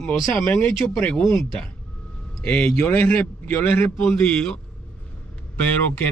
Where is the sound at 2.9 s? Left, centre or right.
Left.